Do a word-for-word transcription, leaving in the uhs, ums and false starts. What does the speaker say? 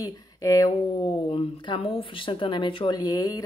É o camufla instantaneamente olheira.